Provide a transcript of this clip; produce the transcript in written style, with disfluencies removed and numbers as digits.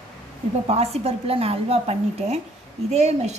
இப்போ பாசிப்பருப்பில் நான் அல்வா பண்ணிட்டேன். இதே.